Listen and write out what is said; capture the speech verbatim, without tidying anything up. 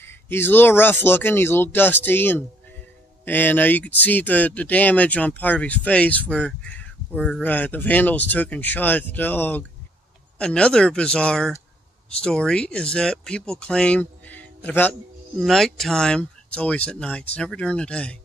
He's a little rough looking, he's a little dusty, and, and, uh, you could see the, the damage on part of his face where, where, uh, the vandals took and shot at the dog. Another bizarre story is that people claim that about nighttime, it's always at night, it's never during the day,